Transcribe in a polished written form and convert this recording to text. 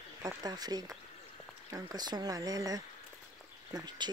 Pe atâta frig. Încă sunt lalele, narcis.